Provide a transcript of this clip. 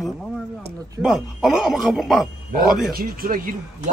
Tamam abi, anlatıyorum. Bak ama kafam bak. Abi. Ben İkinci tura girip.